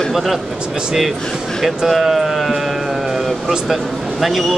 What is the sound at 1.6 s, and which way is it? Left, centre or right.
Speech, centre.